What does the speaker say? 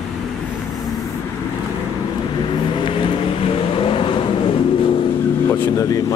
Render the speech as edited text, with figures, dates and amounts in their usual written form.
Pachinarija.